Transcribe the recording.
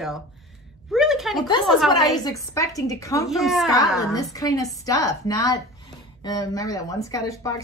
Really kind of cool. This is what I was expecting to come from Scotland, this kind of stuff. Not, remember that one Scottish box?